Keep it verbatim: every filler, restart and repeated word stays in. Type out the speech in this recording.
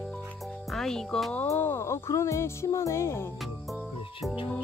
아, 이거. 어, 그러네. 심하네. 어, 그래, 지금. 음.